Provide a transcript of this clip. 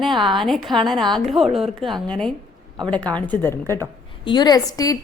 ആനയെ കാണാൻ ആഗ്രഹമുള്ളവർക്ക് അങ്ങനെ അവിടെ കാണിച്ചു തരും കേട്ടോ. ഈ ഒരു ST.